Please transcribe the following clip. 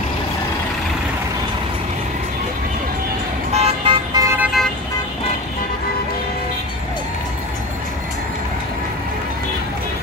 (no speech)